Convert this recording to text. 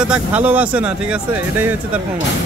তাকে ভালোবাসে না, ঠিক আছে, এটাই হচ্ছে তার প্রমাণ।